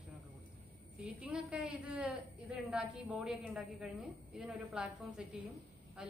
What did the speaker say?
Seating ഒക്കെ ഇത് ഉണ്ടാക്കി ബോഡിയൊക്കെ ഉണ്ടാക്കി കഴിഞ്ഞ് ഇതിനൊരു പ്ലാറ്റ്ഫോം സെറ്റ് ചെയ്യും. അതിൽ.